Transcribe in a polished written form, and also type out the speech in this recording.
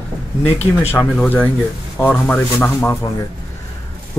नेकी में शामिल हो जाएंगे और हमारे गुनाह माफ़ होंगे।